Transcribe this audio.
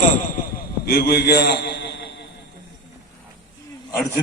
वेगवेगळ्या अडचणी.